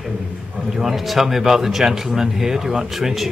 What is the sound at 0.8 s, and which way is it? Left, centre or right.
Speech, centre.